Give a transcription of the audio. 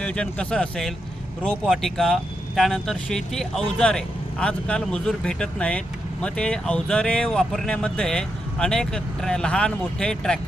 नियोजन कसं असेल, रोपवाटिका, त्यानंतर शेती अवजारे, आजकाल मजूर भेटत नाहीत, मग ते अवजारे वापरण्यामध्ये अनेक लहान मोठे.